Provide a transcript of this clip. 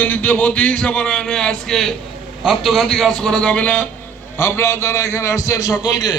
প্রতিহিংসা পরায়ণ হয়ে আজকে আত্মঘাতী কাজ করা যাবে না। আপনারা যারা এখানে আসছেন সকলকে।